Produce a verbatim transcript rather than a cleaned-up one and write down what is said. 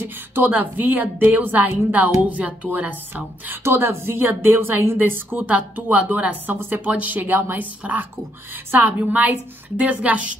Todavia, Deus ainda ouve a tua oração. Todavia, Deus ainda escuta a tua adoração. Você pode chegar o mais fraco, sabe? O mais desgastado.